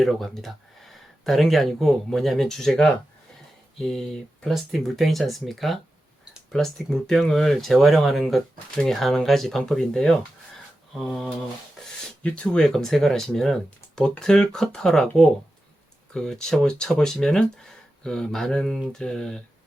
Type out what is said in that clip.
합니다. 다른 게 아니고 뭐냐면 주제가 이 플라스틱 물병이지 않습니까? 플라스틱 물병을 재활용하는 것 중에 한 가지 방법인데요. 유튜브에 검색을 하시면은 보틀 커터라고 쳐보시면은 많은